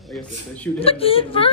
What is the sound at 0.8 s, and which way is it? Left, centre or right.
Speech, centre.